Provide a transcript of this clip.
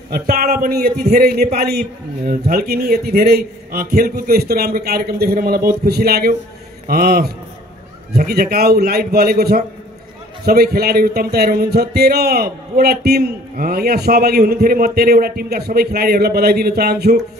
टाढा पनि यति धेरै नेपाली झल्किने, यति धेरै खेलकुदको यस्तो राम्रो कार्यक्रम देखेर मलाई बहुत खुसी लाग्यो। झकी झकाउ लाइट बलेको छ, सबै खेलाडीहरू तयार हुनुहुन्छ। 13वटा टिम यहाँ सहभागी हुनुहुन्थ्यो अरे। म 13वटा टिमका सबै खेलाडीहरूलाई बधाई दिन चाहन्छु।